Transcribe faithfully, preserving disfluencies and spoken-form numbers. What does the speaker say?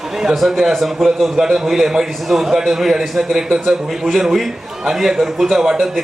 जसं त्या संकुलाचं उद्घाटन होईल, M I D सीचं उद्घाटन होईल, ॲडिशनल कलेक्टरचं भूमिपूजन होईल आणि या घरकुलचा वाटप.